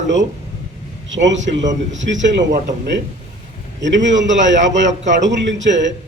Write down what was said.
వాళ్ళు సోమశిలలో శ్రీశైలం వాటర్ని 851 అడుగుల నుంచే.